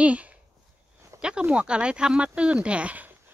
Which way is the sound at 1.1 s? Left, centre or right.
Right.